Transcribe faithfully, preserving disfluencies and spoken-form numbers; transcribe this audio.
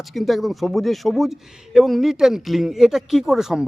কিন্তু একদম সবুজে সবুজ এবং neat and clean. এটা কি করে সম্ভব?